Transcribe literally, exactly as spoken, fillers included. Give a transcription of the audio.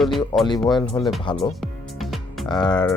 Olive oil হলে ভালো। আর।